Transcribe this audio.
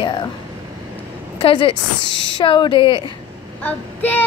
Because it showed it up there.